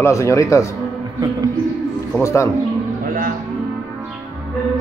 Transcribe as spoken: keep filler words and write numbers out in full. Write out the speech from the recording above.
Hola, señoritas. ¿Cómo están? Hola.